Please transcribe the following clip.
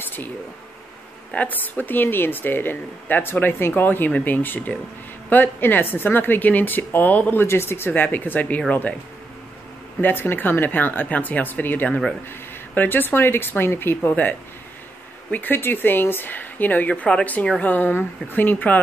To you. That's what the Indians did, and that's what I think all human beings should do. But in essence, I'm not going to get into all the logistics of that because I'd be here all day. That's going to come in a Pouncy House video down the road. But I just wanted to explain to people that we could do things, you know, your products in your home, your cleaning products.